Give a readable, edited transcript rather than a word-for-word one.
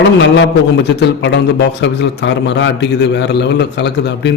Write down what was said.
படம் நல்லா போகும் பட்சத்தில் படம் வந்து பாக்ஸ் ஆஃபீஸில் தாறுமாறாக அடிக்குது, வேற லெவலில் கலக்குது அப்படின்னு.